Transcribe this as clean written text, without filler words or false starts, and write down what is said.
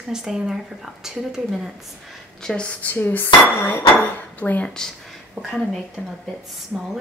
Gonna stay in there for about 2 to 3 minutes just to slightly blanch. We'll kind of make them a bit smaller.